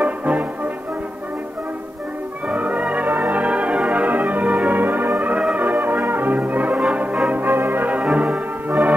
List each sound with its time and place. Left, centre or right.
0.0 s music: right
2.4 s music: right
5.6 s brass instrument: right
6.9 s music: right
7.2 s brass instrument: right